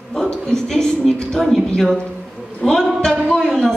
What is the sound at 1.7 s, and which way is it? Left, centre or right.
Speech, centre.